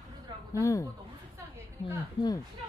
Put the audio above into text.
그러더라고. 나 그거 너무 속상해. 그러니까.